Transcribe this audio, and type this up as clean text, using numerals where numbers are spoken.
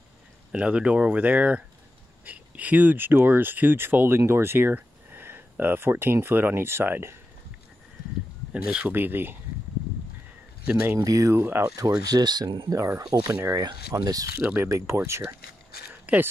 Another door over there. Huge doors, huge folding doors here. 14 foot on each side. And this will be the main view out towards this and our open area on this. There'll be a big porch here. Okay.